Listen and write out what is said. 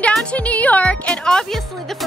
Down to New York, and obviously the